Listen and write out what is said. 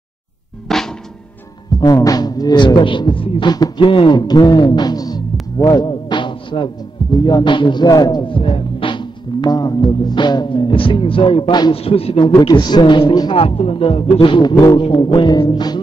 Yeah. Especially the season begins. What? 7. Where y'all niggas at? The mind of a sad man. It seems everybody is twisted and wicked sins. Stay high, feeling the invisible blows from winds.